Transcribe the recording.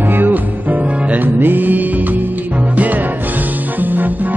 You and me, yeah.